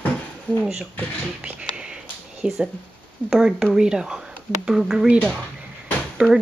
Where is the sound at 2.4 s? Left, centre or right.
Centre.